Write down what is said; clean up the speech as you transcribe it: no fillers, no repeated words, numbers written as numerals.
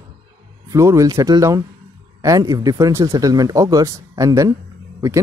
Floor will settle down, and if differential settlement occurs, and then we can